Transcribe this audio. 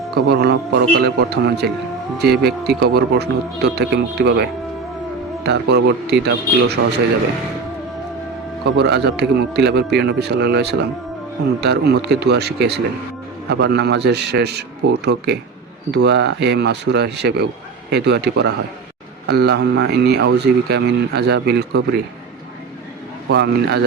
কবর হলো পরকালের প্রথম মঞ্জিল। যে ব্যক্তি কবর প্রশ্ন উত্তর থেকে মুক্তি পাবে, তার পরবর্তী ধাপগুলো সহজ হয়ে যাবে। কবর আযাব থেকে মুক্তি লাভের প্রিয় নবী সাল্লাল্লাহু আলাইহি সাল্লাম তার উম্মতকে দোয়া শিখিয়েছিলেন। আবার নামাজের শেষ বৈঠকে দোয়া এ মাসুরা হিসেবেও এই দোয়াটি পড়া হয়। আল্লাহুম্মা ইন্নী আউযু বিকা মিন আযাবিল কবরি ওয়া মিন।